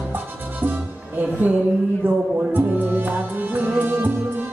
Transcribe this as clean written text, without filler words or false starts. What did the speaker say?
He querido volver a vivir.